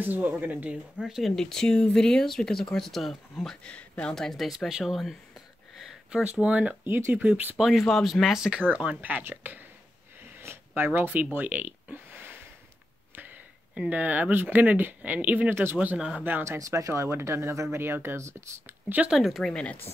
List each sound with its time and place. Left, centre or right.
0.0 s speech: right
1.0 s speech: centre
1.3 s speech: centre
3.6 s speech: centre
4.1 s speech: centre
5.8 s a sound: centre
6.3 s speech: centre
7.5 s speech: centre
8.5 s speech: right
10.4 s a sound: right
13.1 s speech: right
16.4 s speech: right
19.0 s speech: centre
19.5 s speech: centre